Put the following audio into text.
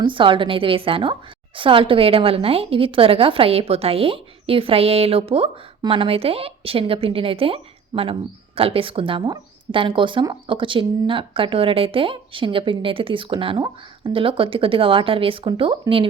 Salt అయితే వేసాను. Salt వేయడం వలన ఇవి త్వరగా ఫ్రై అయిపోతాయి. ఇవి ఫ్రై అయ్యేలోపు మనమైతే శనగపిండిని అయితే మనం కలిపేసుకుందాము. దానికోసం ఒక చిన్న కటోరడైతే శనగపిండిని అయితే తీసుకున్నాను. అందులో కొద్ది కొద్దిగా వాటర్ వేసుకుంటూ నేను.